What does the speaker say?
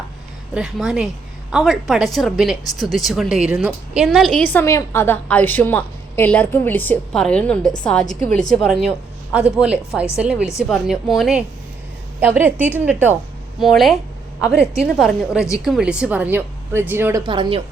റഹ്മാനെ, അവൾ പടച്ച റബ്ബിനെ സ്തുതിച്ചുകൊണ്ടേയിരുന്നു. എന്നാൽ ഈ സമയം അതാ ഐഷുമ്മ എല്ലാവർക്കും വിളിച്ച് പറയുന്നുണ്ട്. സാജിക്ക് വിളിച്ച് പറഞ്ഞു, അതുപോലെ ഫൈസലിനെ വിളിച്ച് പറഞ്ഞു, മോനെ അവരെത്തിയിട്ടുണ്ട് കേട്ടോ, മോളെ അവരെത്തിയെന്ന് പറഞ്ഞു. റജിക്കും വിളിച്ച് പറഞ്ഞു, റജിനോട് പറഞ്ഞു.